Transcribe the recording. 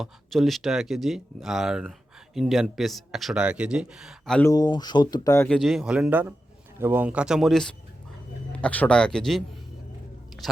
40 টাকা কেজি, আর Indian pace 100 টাকা KG. আলু 70 টাকা কেজি হল্যান্ডার, এবং কাঁচামরিচ 100 টাকা কেজি।